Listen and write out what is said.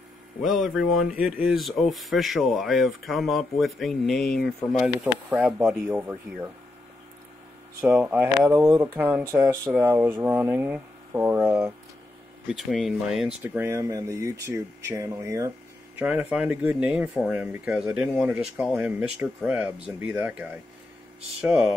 Well, everyone, it is official. I have come up with a name for my little crab buddy over here. So, I had a little contest that I was running for between my Instagram and the YouTube channel here, trying to find a good name for him because I didn't want to just call him Mr. Krabs and be that guy. So,